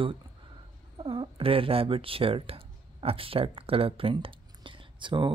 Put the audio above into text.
Rare Rabbit shirt, abstract color print. So.